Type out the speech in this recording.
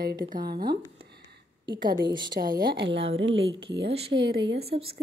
ആയിട്ട് കാണാം. ഈ കഥ ഇഷ്ടമായ എല്ലാവരും ലൈക്ക് ചെയ്യുക, ഷെയർ ചെയ്യുക, സബ്സ്ക്രൈബ്.